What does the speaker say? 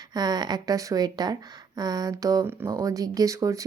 একটা সোয়েটার। তো ও জিজ্ঞেস করছিল।